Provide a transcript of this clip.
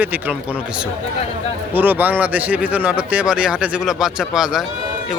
ব্যতিক্রম কোনো কিছু। পুরো বাংলাদেশের ভিতর নাটোর তেবাড়িয়া হাটে যেগুলো বাচ্চা পাওয়া যায়।